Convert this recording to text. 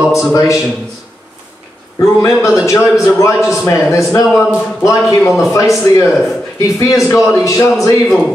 Observations. You remember that Job is a righteous man. There's no one like him on the face of the earth. He fears God. He shuns evil.